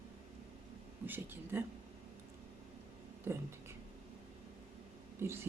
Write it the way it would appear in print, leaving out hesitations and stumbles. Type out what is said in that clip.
Bu şekilde döndük. Bir